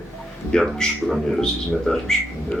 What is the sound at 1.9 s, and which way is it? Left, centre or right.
Speech, centre.